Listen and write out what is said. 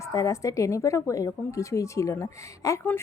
রাস্তায় রাস্তায় টেনে বেরোবো এরকম কিছুই ছিল না। এখন।